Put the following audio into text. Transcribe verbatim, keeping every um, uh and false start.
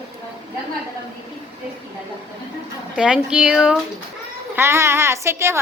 Thank you. হ্যাঁ হ্যাঁ হ্যাঁ, সেকে।